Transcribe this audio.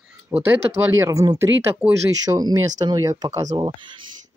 Вот этот вольер, внутри такое же еще место, ну, я показывала.